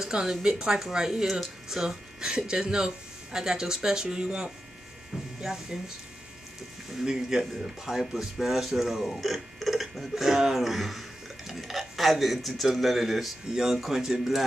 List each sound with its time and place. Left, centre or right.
0.0 s speech: centre
2.1 s speech: centre
5.4 s speech: centre
7.1 s speech: centre
8.1 s speech: centre
13.5 s speech: centre